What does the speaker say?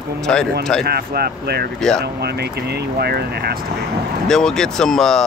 Tighter, one and a half lap layer because I don't want to make it any wider than it has to be. Then we'll get some.